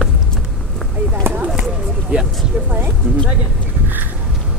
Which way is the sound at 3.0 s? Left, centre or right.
Right.